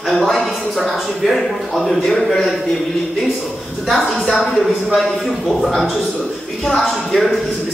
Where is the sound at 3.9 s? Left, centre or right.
Centre.